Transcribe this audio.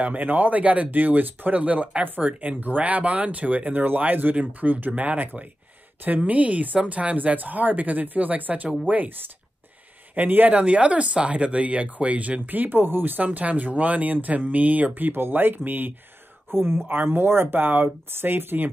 And all they got to do is put a little effort and grab onto it, and their lives would improve dramatically. To me, sometimes that's hard because it feels like such a waste. And yet on the other side of the equation, people who sometimes run into me or people like me who are more about safety and